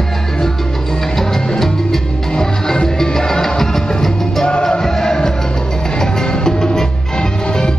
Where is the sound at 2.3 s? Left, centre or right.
Left.